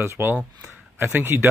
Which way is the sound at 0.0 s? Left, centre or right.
Right.